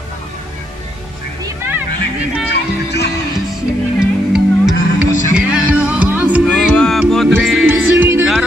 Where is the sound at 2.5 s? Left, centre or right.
Left.